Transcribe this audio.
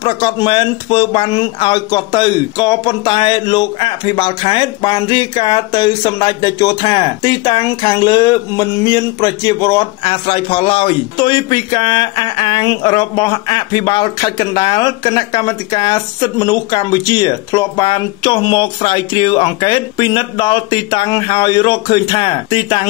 ប្រកាសមែនធ្វើបានឲ្យគាត់ទៅ ក៏ប៉ុន្តែលោកអភិបាលខេត្តបានរាយការណ៍ទៅសម្ដេចតេជោថា ទីតាំងខាងលើមិនមានប្រជាពលរដ្ឋអាស្រ័យផលឡើយ។ ផ្ទុយពីការអះអាងរបស់អភិបាលខេត្តកណ្ដាល គណៈកម្មាធិការសិទ្ធិមនុស្សកម្ពុជាធ្លាប់បានចុះមកស្រាវជ្រាវអង្កេតពិនិត្យដល់ទីតាំង ហើយរកឃើញថាទីតាំង